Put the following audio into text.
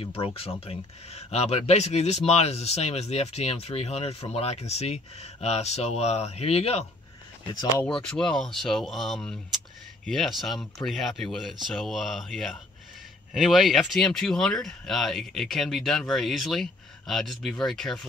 You broke something. But basically, this mod is the same as the FTM 300 from what I can see. So here you go. It's all works well. So yes, I'm pretty happy with it. So yeah. Anyway, FTM 200, it can be done very easily. Just be very careful.